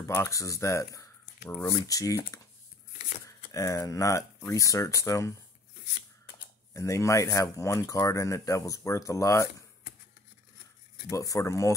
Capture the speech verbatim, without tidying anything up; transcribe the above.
Boxes that were really cheap and not research them. And they might have one card in it that was worth a lot, but for the most